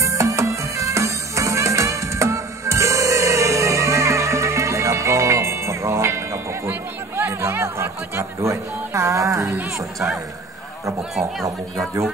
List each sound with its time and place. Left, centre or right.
0.0 s music: right
6.7 s speech: right
11.8 s speech: right